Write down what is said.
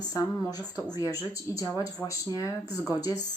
Sam może w to uwierzyć i działać właśnie w zgodzie z